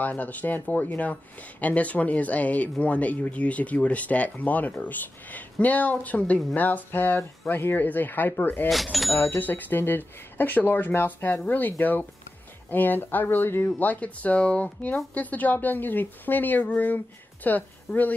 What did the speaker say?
Buy another stand for it, you know. And this one is a one that you would use if you were to stack monitors. Now to the mouse pad. Right here is a HyperX, just extended extra large mouse pad. Really dope. And I really do like it. So, you know, gets the job done. Gives me plenty of room to really